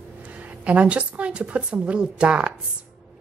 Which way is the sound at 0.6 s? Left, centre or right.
Right.